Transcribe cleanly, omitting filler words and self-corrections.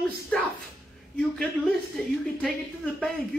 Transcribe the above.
stuff. You could list it. You could take it to the bank.